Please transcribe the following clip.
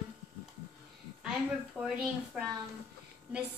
I'm reporting from Miss.